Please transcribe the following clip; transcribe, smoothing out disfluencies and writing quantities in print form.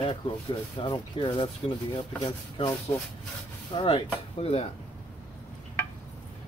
Back real good. I don't care. That's going to be up against the console. All right, look at that.